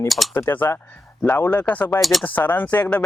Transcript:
फक्त त्याचा लावलं कसं पाहिजे तर सरांचं एकदा.